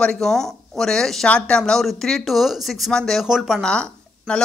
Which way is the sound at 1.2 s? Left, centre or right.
Centre.